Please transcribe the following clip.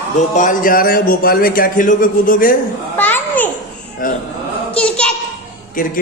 भोपाल जा रहे हो, भोपाल में क्या खेलोगे कूदोगे? भोपाल में हाँ। क्रिकेट। क्रिकेट।